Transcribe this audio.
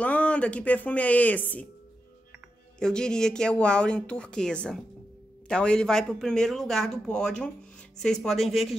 Yolanda, que perfume é esse? Eu diria que é o Aurum Turquesa. Então, ele vai para o primeiro lugar do pódio. Vocês podem ver que